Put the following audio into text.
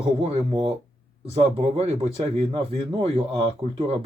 Говоримо за Бровари, бо ця війна війною, а культура.